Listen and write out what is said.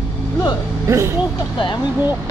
Look, we walk up there and we walk.